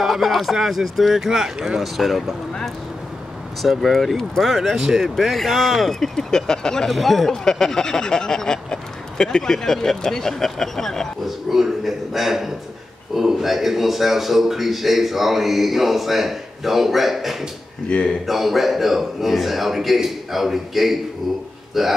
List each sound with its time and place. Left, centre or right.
0.0 s a man's voice: centre
2.0 s a man's voice: centre
3.8 s a man's voice: centre
11.2 s a man's voice: centre
17.8 s speech: left
18.2 s a man's voice: centre